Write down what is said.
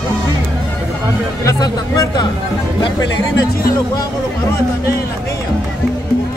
La saltacuerda, la pelegrina china lo jugábamos los varones también y las niñas.